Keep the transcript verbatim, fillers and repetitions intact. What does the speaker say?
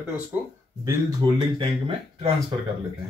उसको bilge holding tank में transfer कर लेते हैं।